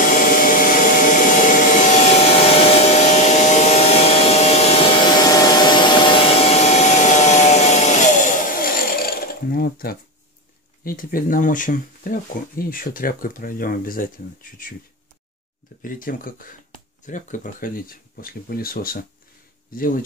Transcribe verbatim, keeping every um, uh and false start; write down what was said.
Ну вот так. И теперь намочим тряпку и еще тряпкой пройдем обязательно чуть-чуть. Да, перед тем, как тряпкой проходить после пылесоса, сделайте.